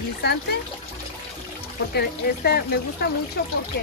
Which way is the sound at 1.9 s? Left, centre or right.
Left.